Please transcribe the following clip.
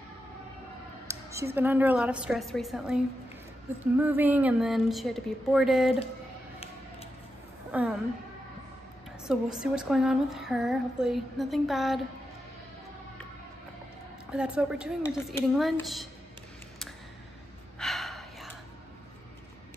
She's been under a lot of stress recently with moving, and then she had to be boarded. So we'll see what's going on with her. Hopefully nothing bad. But that's what we're doing. We're just eating lunch. Yeah.